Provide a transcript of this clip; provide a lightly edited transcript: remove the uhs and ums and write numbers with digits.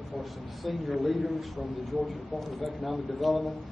For some senior leaders from the Georgia Department of Economic Development.